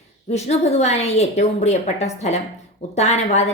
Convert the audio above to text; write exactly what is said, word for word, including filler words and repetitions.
വിഷ്ണു ഭഗവാന് ഏറ്റവും പ്രിയപ്പെട്ട സ്ഥലം. ഉത്താനപാദൻ.